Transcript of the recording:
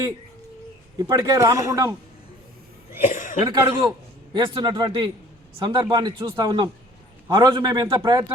ఇప్పటికే రామగుండం వెనుకడుగు వేస్తున్నటువంటి సందర్భాన్ని చూస్తూ ఉన్నాం. ఆ రోజు మేము ఎంత ప్రయత్నం.